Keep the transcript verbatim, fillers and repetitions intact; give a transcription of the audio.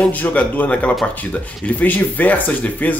Jogador naquela partida. Ele fez diversas defesas.